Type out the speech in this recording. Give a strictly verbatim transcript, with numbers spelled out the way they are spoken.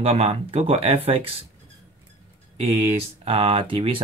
噶嘛，嗰個 f(x) is 啊、uh, divisible。